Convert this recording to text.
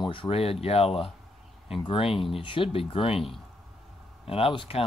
Where it's red, yellow, and green. It should be green. And I was kind